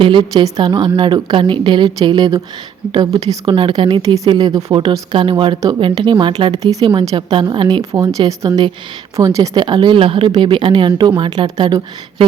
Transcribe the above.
Delete చేస్తాను అన్నాడు, కానీ డిలీట్ చేయలేదు. డబ్బు తీసుకున్నాడు కానీ తీసేయలేదు ఫొటోస్. కానీ వాడితో వెంటనే మాట్లాడి తీసేయమని చెప్తాను అని ఫోన్ చేస్తుంది. ఫోన్ చేస్తే అలో లహరి బేబీ అని అంటూ మాట్లాడతాడు. రే.